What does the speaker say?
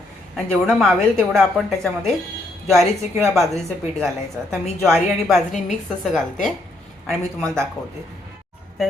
आणि जेवढं मावेल तेवढं आपण त्याच्यामध्ये ज्वारीचे किंवा बाजरीचं पीठ घालायचं. आता मी ज्वारी आणि बाजरी मिक्स असं घालते आणि मी तुम्हाला दाखवते. तर.